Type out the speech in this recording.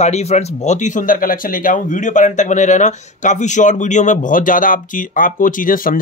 Sari friends बहुत ही सुंदर collection लेके आऊँ, वीडियो पर अंत तक बने रहना। काफी शॉर्ट वीडियो में बहुत ज्यादा आपको चीजें समझ।